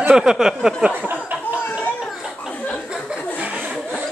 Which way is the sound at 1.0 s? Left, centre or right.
Right.